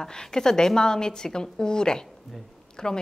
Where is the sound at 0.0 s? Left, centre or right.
Centre.